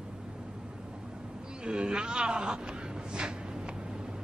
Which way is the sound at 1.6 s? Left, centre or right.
Right.